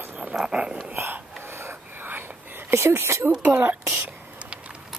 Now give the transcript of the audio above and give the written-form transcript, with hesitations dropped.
It shoots two bullets.